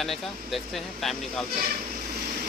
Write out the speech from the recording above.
जाने का, देखते हैं, टाइम निकालते हैं।